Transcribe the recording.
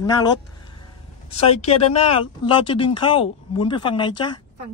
หน้ารถ ใส่เกียร์เดินหน้าเราจะดึงเข้าหมุนไปฝั่งไหนจ๊ะ